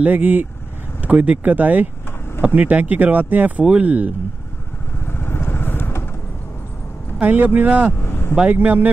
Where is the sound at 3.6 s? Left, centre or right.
Right.